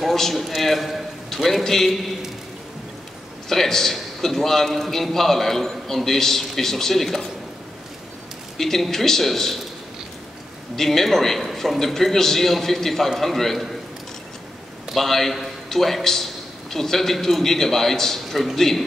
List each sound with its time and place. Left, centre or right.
0.0 s a man's voice: centre
3.4 s a man's voice: centre
8.5 s a man's voice: centre
10.8 s a man's voice: centre
15.0 s a man's voice: centre